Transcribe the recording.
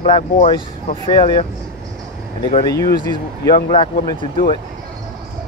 Black boys for failure, and they're going to use these young black women to do it.